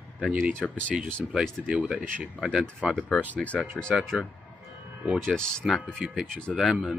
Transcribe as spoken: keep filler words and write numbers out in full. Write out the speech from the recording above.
Then you need to have procedures in place to deal with that issue, identify the person, et cetera, et cetera, or just snap a few pictures of them and